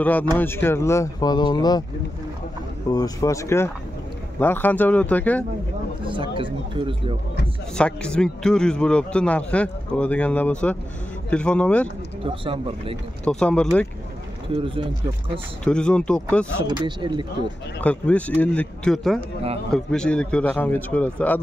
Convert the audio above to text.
Родной ichkarilar, balonlar. Xo'sh, boshqa. Narx qancha bo'lyapti, aka? 8400 deyapmiz. 8400 bo'lyapti narxi. Oladiganlar bo'lsa. Telefon nomer? 91lik. 91lik. 419. 419. 45 54. 45 54, ha? 45 54 raqamga chiqaverasiz.